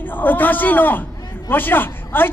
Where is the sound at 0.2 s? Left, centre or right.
Left.